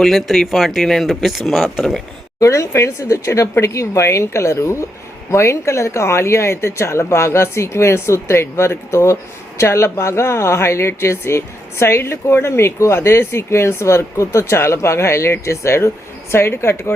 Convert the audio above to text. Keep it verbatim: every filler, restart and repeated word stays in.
Only three forty nine rupees మాత్రమే. చూడండి friends, ఇది వచ్చేటప్పటికి wine colour. Wine కలర్కి ఆలియా అయితే చాలా బాగా సీక్వెన్స్ థ్రెడ్ వర్క్తో చాలా బాగా హైలైట్ చేసి, సైడ్లు కూడా మీకు అదే సీక్వెన్స్ వర్క్తో చాలా బాగా హైలైట్ చేశాడు. సైడ్ కట్టుకో.